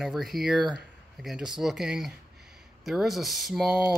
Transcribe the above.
Over here, again, just looking, there is a small